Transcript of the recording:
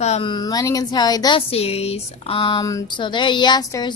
From Winning Howie, the series. So there, yes, there's.